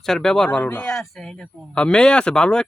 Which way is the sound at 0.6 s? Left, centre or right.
Left.